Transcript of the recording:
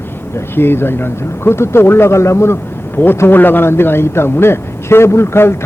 히에이산이라는 산. 그것도 또 올라가려면 보통 올라가는 데가 아니기 때문에 케이블카를.